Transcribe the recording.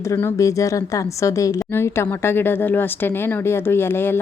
ಬೇಜಾರಂತ ಅನ್ಸೋದೇ ಇಲ್ಲ. ಈ ಟೊಮೊಟೊ ಗಿಡದಲ್ಲೂ ಅಷ್ಟೇನೆ ನೋಡಿ, ಅದು ಎಲೆ ಎಲ್ಲ.